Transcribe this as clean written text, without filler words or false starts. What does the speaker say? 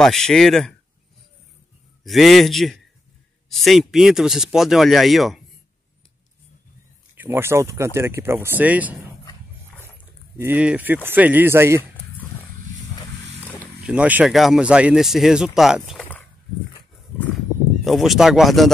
Macaxeira, verde, sem pinta, vocês podem olhar aí, ó. Deixa eu mostrar outro canteiro aqui para vocês. E fico feliz aí de nós chegarmos aí nesse resultado. Então eu vou estar aguardando.